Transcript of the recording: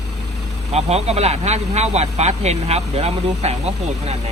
มาพร้อมกับบัลลาสต์ 55 วัตต์ Fast 10 นะครับ เดี๋ยวเรามาดูแสงว่าโหดขนาดไหน